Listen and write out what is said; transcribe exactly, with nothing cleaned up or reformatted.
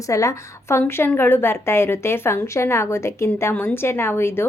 ಸಲ ಫಂಕ್ಷನ್ಗಳು ಬರ್ತಾ ಇರುತ್ತೆ. ಫಂಕ್ಷನ್ ಆಗೋದಕ್ಕಿಂತ ಮುಂಚೆ ನಾವು ಇದು.